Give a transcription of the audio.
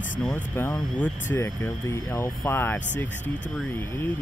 It's northbound Woodtick of the L5 6380.